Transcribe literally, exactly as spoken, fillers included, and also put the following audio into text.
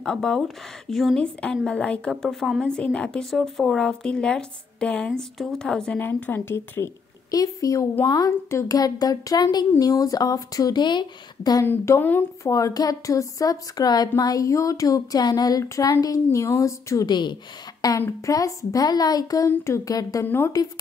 About Younes and Malaika performance in episode four of the Let's Dance two thousand twenty-three. If you want to get the trending news of today, then don't forget to subscribe my YouTube channel Trending News Today and press bell icon to get the notification.